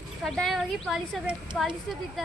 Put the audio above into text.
ಕಡ್ಡಾಯವಾಗಿ ಪಾಲಿಸಬೇಕು. ಪಾಲಿಸದಿದ್ದರೆ.